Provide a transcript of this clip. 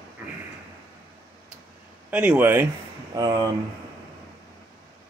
Anyway,